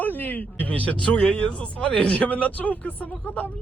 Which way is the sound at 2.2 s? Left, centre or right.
Left.